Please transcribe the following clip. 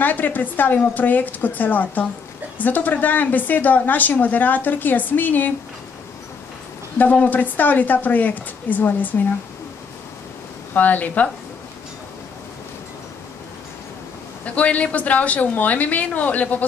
Najprej predstavimo projekt kot celoto. Zato predajam besedo naši moderatorki Jasmini, da bomo predstavili ta projekt. Izvoli, Jasmina. Hvala lepa. Tako, en lep pozdrav še v mojem imenu. Lepo.